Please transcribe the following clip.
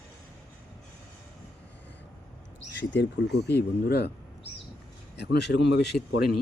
শীতের ফুলকপি বন্ধুরা, এখনও সেরকমভাবে শীত পড়েনি।